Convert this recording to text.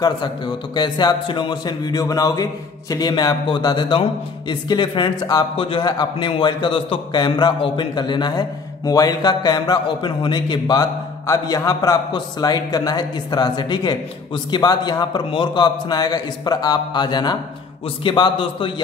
कर सकते हो। तो कैसे आप slow motion video बनाओगे, चलिए मैं आपको बता देता हूँ। इसके लिए फ्रेंड्स आपको जो है अपने मोबाइल का दोस्तों कैमरा ओपन कर लेना है। मोबाइल का कैमरा ओपन होने के बाद अब यहाँ पर आपको स्लाइड करना है इस तरह से, ठीक है। उसके बाद यहाँ पर मोर का ऑप्शन आएगा, इस पर आप आ जाना। उसके बाद दोस्तों।